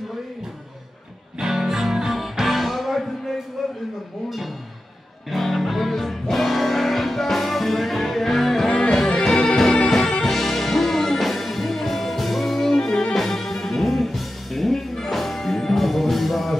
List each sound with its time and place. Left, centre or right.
1.4 s music: centre
5.3 s music: centre
8.6 s music: left
13.1 s music: centre